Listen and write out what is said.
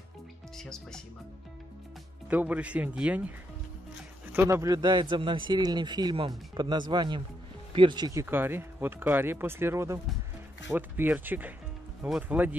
Всем спасибо. Добрый всем день. Кто наблюдает за многосерийным фильмом под названием «Перчик и карри». Вот карри после родов, вот перчик, вот Владимир.